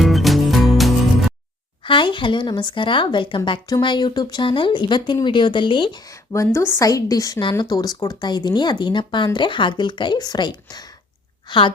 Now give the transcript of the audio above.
Hi, hello, ನಮಸ್ಕಾರ. Welcome back to my YouTube channel. ಇವತ್ತಿನ ವಿಡಿಯೋದಲ್ಲಿ ಒಂದು ಸೈಡ್ ಡಿಶ್ ನಾನು ತೋರಿಸ್ಕೊಡ್ತಾ ಇದ್ದೀನಿ. ಅದೇನಪ್ಪ ಅಂದರೆ ಹಾಗಲಕಾಯಿ ಫ್ರೈ.